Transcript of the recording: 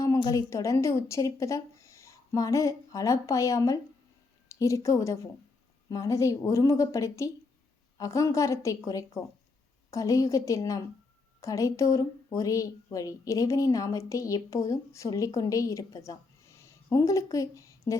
நாமங்களை தொடர்ந்து உச்சரிப்பதால் மன அலப்பாயாமல் இருக்க உதவும். மனதை ஒருமுகப்படுத்தி அகங்காரத்தை குறைக்கும். கலியுகத்தில் நாம் கடைத்தோறும் ஒரே வழி, இறைவனின் நாமத்தை எப்போதும் சொல்லிக்கொண்டே இருப்பதுதான். உங்களுக்கு இந்த